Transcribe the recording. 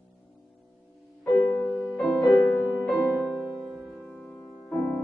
(no speech)